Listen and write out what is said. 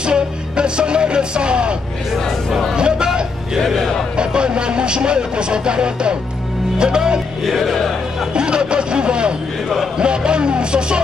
Pesanga resa yebe papa na mouvement ekozwa 40 ans yebe UDPS viva na Bandundu soso.